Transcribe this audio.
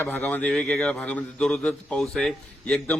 भागामध्ये, वेगवेगळ्या भागामध्ये दररोजच पाऊस आहे एकदम.